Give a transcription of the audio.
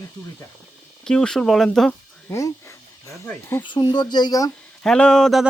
কি উসুল বলেন তো? হ্যাঁ, খুব সুন্দর জায়গা। হ্যালো দাদা।